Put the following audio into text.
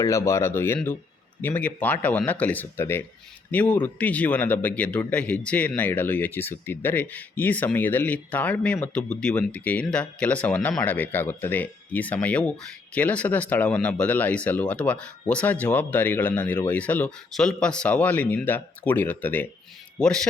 ಕೊಳ್ಳಬಾರದು ಎಂದು ನಿಮಗೆ ಪಾಠವನ್ನು ಕಲಿಸುತ್ತದೆ. ನೀವು ವೃತ್ತಿ ಜೀವನದ ಬಗ್ಗೆ ದೊಡ್ಡ ಹೆಜ್ಜೆಯನ್ನು ಇಡಲು ಯೋಚಿಸುತ್ತಿದ್ದರೆ, ಈ ಸಮಯದಲ್ಲಿ ತಾಳ್ಮೆ ಮತ್ತು ಬುದ್ಧಿವಂತಿಕೆಯಿಂದ ಕೆಲಸವನ್ನು ಮಾಡಬೇಕಾಗುತ್ತದೆ. ಈ ಸಮಯವು ಕೆಲಸದ ಸ್ಥಳವನ್ನು ಬದಲಾಯಿಸಲು ಅಥವಾ ಹೊಸ ಜವಾಬ್ದಾರಿಗಳನ್ನು ನಿರ್ವಹಿಸಲು ಸ್ವಲ್ಪ ಸವಾಲಿನಿಂದ ಕೂಡಿರುತ್ತದೆ. ವರ್ಷ.